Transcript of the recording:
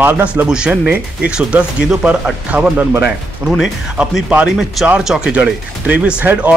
Marnus Labuschagne ने 110 गेंदों पर 58 रन बनाए। उन्होंने अपनी पारी में 4 चौके जड़े। ट्रेविस हेड और